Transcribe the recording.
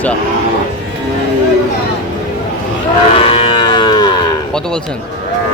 কত বলছেন?